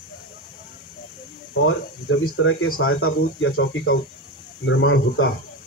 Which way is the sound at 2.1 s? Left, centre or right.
Left.